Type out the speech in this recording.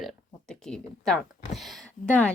От такий він. Так. Далі.